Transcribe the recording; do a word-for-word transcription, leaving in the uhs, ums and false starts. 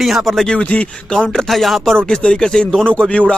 यहाँ पर लगी हुई थी, काउंटर था यहाँ पर, और किस तरीके से इन दोनों को भी उड़ा।